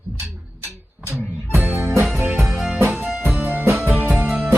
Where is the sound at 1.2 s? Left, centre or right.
Left.